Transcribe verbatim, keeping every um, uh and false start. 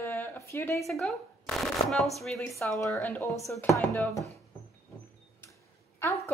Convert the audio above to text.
Uh, a few days ago. It smells really sour and also kind of alcohol.